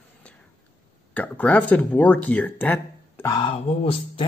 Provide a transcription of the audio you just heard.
Grafted Wargear. That, what was that?